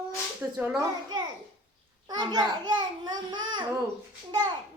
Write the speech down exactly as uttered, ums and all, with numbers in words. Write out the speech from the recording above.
তো চলো আমরা ও।